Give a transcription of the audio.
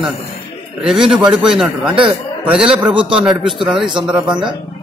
అంటారు, రెవెన్యూ పడిపోయింది అంటారు. అంటే ప్రజలే ప్రభుత్వాన్ని నడిపిస్తున్నారు ఈ సందర్భంగా.